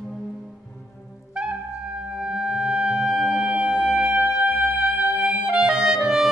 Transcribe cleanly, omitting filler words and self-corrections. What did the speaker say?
(no speech)